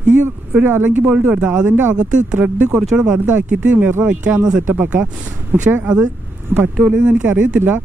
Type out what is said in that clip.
ഈ ഒരു അലങ്കി ബോൾട്ട് വരുന്നത് അതിന്റെ അകത്ത് ത്രെഡ് കുറച്ചുകൂടെ വലുതാക്കിയിട്ട് മിറർ വെക്കാമെന്ന സെറ്റപ്പൊക്കെ. പക്ഷേ അത് പറ്റുമല്ലോ എന്ന് എനിക്കറിയത്തില്ല.